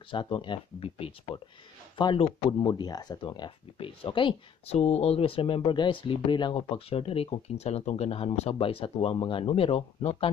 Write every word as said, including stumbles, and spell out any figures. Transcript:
Sa atong F B page pod. Follow pod mo diha sa atong F B page. Okay? So always remember guys, libre lang ko pag-share diri kung kinsa lang tong ganahan mo sabay sa tuwang mga numero, no?